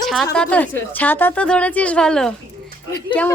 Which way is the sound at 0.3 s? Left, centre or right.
Centre.